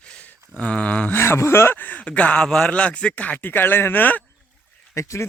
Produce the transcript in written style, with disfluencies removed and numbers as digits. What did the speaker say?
घाबरला अक्षय, काठी काढला ना ॲक्च्युली.